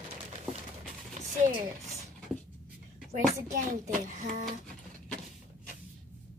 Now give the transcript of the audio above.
Serious. Where's the gang then, huh?